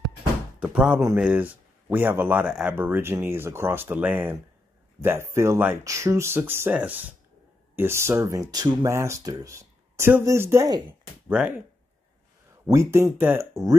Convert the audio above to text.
The problem is we have a lot of Aborigines across the land that feel like true success is serving two masters till this day, right? We think that